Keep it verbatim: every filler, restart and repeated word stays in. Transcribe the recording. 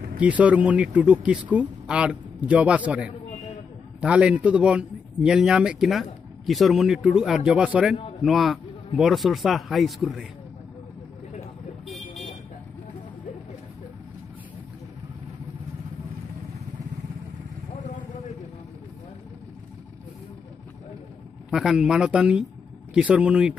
किशोरमणि टुडू किस्कू और जबा सोरेन। ताहले नितो दोबन नेल ᱧᱟᱢᱮᱫ ᱠᱤᱱᱟ किशोरमणि टुडू और जबा सोरेन नोआ बड़सोरसा हाई स्कूल रे। माखान मानतानी किशोरमणि।